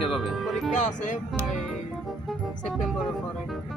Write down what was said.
কবে? পরীক্ষা আছে এই সেপ্টেম্বরের পরে।